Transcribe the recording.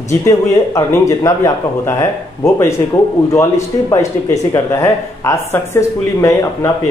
जीते हुए अर्निंग जितना भी आपका होता है वो पैसे को withdrawal step by step कैसे करता है। आज सक्सेसफुली मैं अपना।